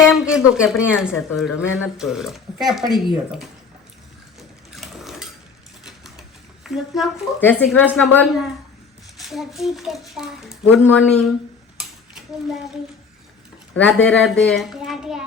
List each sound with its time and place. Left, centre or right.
0.1 s speech: centre
4.4 s a sound: centre
6.7 s a woman's voice: centre
13.7 s speech: centre